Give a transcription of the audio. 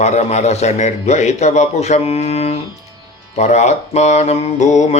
பரமரச நிர்த்வைதவபுஷம் பராத்மானம் பூம.